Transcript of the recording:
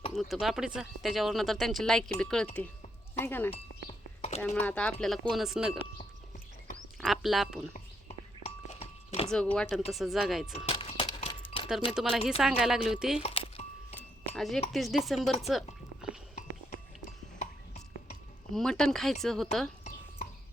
मग तर बापडीचं त्याच्यावरनं तर त्यांची लायकी बी कळते, नाही का नाही? त्यामुळे आता आपल्याला कोणच नग, आपलं आपण जगू वाटन तसं जगायचं. तर मी तुम्हाला ही सांगायला लागली होती, आज 31 डिसेंबरचं मटण खायचं होतं.